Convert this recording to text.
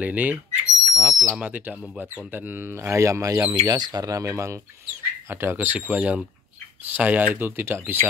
Ini maaf lama tidak membuat konten ayam-ayam hias karena memang ada kesibukan yang saya itu tidak bisa.